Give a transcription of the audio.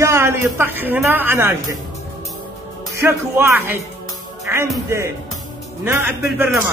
يطخ هنا اناشده. شكو واحد عنده نائب بالبرلمان.